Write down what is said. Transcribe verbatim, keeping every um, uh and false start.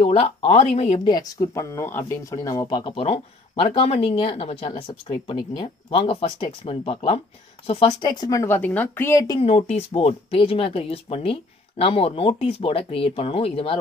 வீடியோவில் ஆரையுமே எப்படி எக்ஸிக்யூட் பண்ணணும் அப்படின்னு சொல்லி நம்ம பார்க்க போகிறோம். மறக்காமல் நீங்கள் நம்ம சேனலை சப்ஸ்கிரைப் பண்ணிக்கங்க. வாங்க ஃபர்ஸ்ட் எக்ஸ்பெரிமெண்ட் பார்க்கலாம். So first experiment பார்த்தீங்கன்னா creating notice board. Page maker use பண்ணி நாம ஒரு நோட்டீஸ் போர்டை கிரியேட் பண்ணணும். இது மாதிரி.